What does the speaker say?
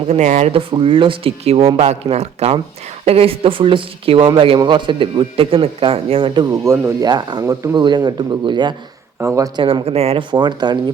നമുക്ക് നേരത്തെ full sticky ബോംബാക്കി നടക്കാം. ഗൈസ്, ഇത് ഫുള്ള് സ്റ്റിക്കി ബോംബാക്കി നമുക്ക് കുറച്ച് വിട്ടേക്ക് നിൽക്കാം. ഇനി അങ്ങോട്ട് പോകുമൊന്നുമില്ല, അങ്ങോട്ടും പോകില്ല ഇങ്ങോട്ടും പോകില്ല. അവൻ കുറച്ച് നമുക്ക് നേരെ ഫോൺ എടുത്താണ്. ഇനി.